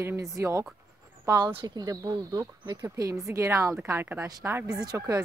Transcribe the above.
Yok. Bağlı şekilde bulduk ve köpeğimizi geri aldık arkadaşlar. Bizi çok özledi.